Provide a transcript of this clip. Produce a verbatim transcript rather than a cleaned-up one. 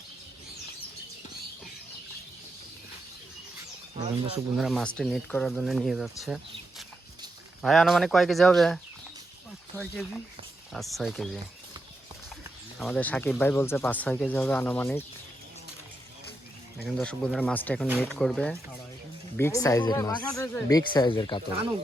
দেখুন দর্শক বন্ধুরা, মাছটি নেট করার জন্য নিয়ে যাচ্ছে। ভাই, আনুমানিক কয় কেজি হবে? ছয় কেজি। পাঁচ ছয় কেজি। আমাদের সাকিব ভাই বলছে পাঁচ ছয় কেজি হবে আনুমানিক। দেখেন দর্শক বন্ধুরা, মাছটা এখন নেট করবে। বিগ সাইজের মাছ, বিগ সাইজের কাতল।